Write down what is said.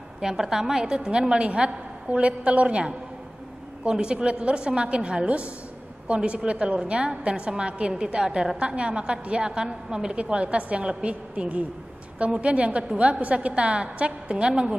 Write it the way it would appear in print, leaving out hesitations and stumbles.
Yang pertama itu dengan melihat kulit telurnya. Kondisi kulit telur semakin halus, kondisi kulit telurnya dan semakin tidak ada retaknya, maka dia akan memiliki kualitas yang lebih tinggi. Kemudian yang kedua bisa kita cek dengan menggunakan